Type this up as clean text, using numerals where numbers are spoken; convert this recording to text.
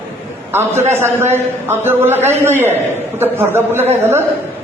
आमचं काय सांगताय? आमच्या रोलला काहीच नाही आहे. पण त्या फरदापूरला काय झालं?